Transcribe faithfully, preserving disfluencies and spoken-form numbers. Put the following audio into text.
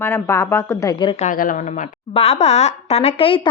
మనం బాబాకు దగ్గర కాగలం అన్నమాట. బాబా తనకై.